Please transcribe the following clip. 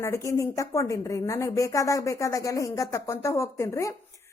ನಡ್ಕಿಂದ ಹಿಂಗೆ ತಕ್ಕೊಂಡಿನಿ ರೀ. ನನಗೆ ಬೇಕಾದಾಗೆಲ್ಲ ಹಿಂಗೆ ತಕ್ಕೊಂತ ಹೋಗ್ತೀನಿ ರೀ.